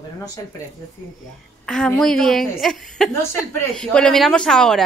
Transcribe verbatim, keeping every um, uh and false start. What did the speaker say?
Pero no sé el precio, Cintia. Ah, muy bien. Entonces, no sé el precio. Pues lo miramos ahora.